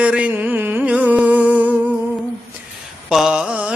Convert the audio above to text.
എറിഞ്ഞു.